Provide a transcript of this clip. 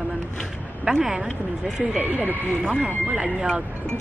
Mình bán hàng thì mình sẽ suy nghĩ ra được nhiều món hàng, với lại nhờ cũng.